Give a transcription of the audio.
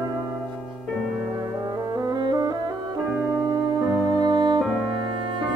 (no speech)